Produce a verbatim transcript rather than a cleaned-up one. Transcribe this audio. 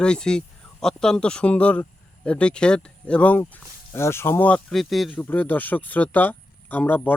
রয়েছি। অত্যন্ত সুন্দর এটি ক্ষেত এবং আহ, সম আকৃতির। সুপ্রিয় দর্শক শ্রোতা, আমরা।